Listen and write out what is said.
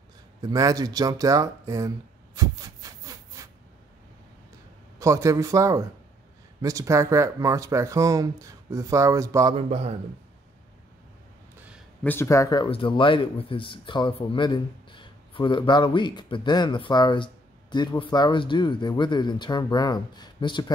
The magic jumped out and plucked every flower. Mr. Packrat marched back home with the flowers bobbing behind him. Mr. Packrat was delighted with his colorful mitten for about a week, but then the flowers did what flowers do. They withered and turned brown. Mr.